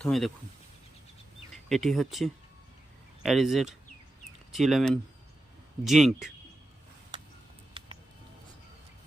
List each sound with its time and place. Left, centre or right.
0.0 s speech: centre
1.7 s speech: centre
7.8 s a sound: centre